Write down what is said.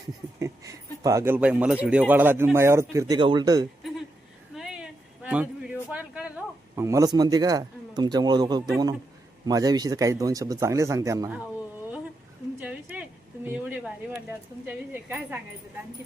पागल बाई, मलाच व्हिडिओ काढायला ती माझ्यावरच फिरते का उलट? नाही, पण आता व्हिडिओ कॉल करेल हो. मग मलाच म्हणते का तुमच्यामुळं डोकं दुखतं म्हणून? माझ्याविषयी काही दोन शब्द चांगले सांग त्यांना. अहो, तुमच्याविषयी तुम्ही एवढे भारी म्हणल्यावर तुमच्याविषयी काय सांगायचं आणखी?